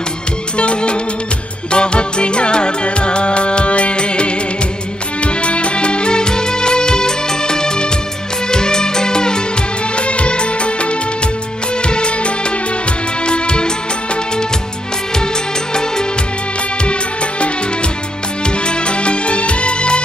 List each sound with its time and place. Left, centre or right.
0.6 s music: left
18.7 s music: left